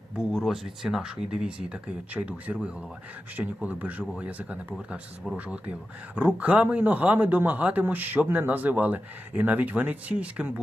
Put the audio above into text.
Був у розвідці нашої дивізії такий отчайдух зірвиголова, що ніколи без живого язика не повертався з ворожого тилу. Руками й ногами домагатиму, щоб не називали, і навіть венеційським.